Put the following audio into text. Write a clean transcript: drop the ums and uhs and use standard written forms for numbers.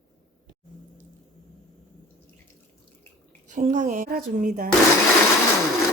생강에 갈아줍니다.